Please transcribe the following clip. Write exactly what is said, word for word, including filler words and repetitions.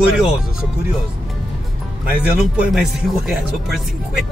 Curioso, eu sou curioso. Mas eu não ponho mais cinco reais, vou pôr cinquenta.